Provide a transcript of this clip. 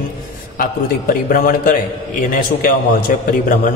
આકૃતિ પરિભ્રમણ કરે એને શું કહેવામાં આવે છે? પરિભ્રમણ.